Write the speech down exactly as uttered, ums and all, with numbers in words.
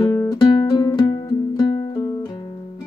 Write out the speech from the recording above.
(no speech)